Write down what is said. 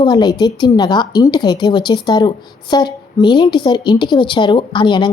వాళ్ళైతే తిన్నగా ఇంటికైతే వచ్చేస్తారు. సార్ మీరేంటి సార్ ఇంటికి వచ్చారు అని.